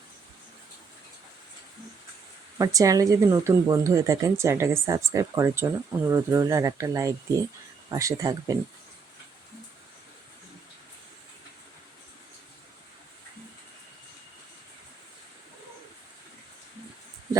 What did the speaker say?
আমার চ্যানেলে যদি নতুন বন্ধু হয়ে থাকেন, চ্যানেলটাকে সাবস্ক্রাইব করার জন্য অনুরোধ রইল, আর একটা লাইক দিয়ে পাশে থাকবেন।